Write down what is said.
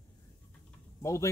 Molding.